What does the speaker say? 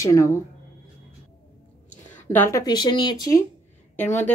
নেব। ডালটা পিষে নিয়েছি, এর মধ্যে।